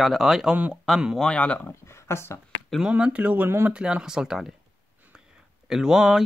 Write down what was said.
على I أو M y على I. هسا ال moment اللي هو ال moment اللي أنا حصلت عليه، ال y.